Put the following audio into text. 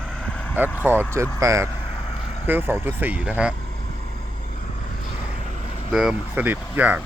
Accord Gen 8 เครื่อง 2.4 นะฮะ เดิมสนิททุกอย่าง